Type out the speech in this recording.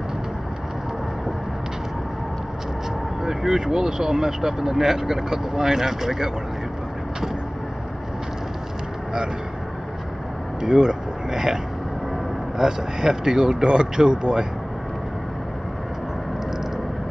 As usual, it's all messed up in the net. I gotta cut the line after I get one of these, but that is beautiful, man. That's a hefty little dog too, boy.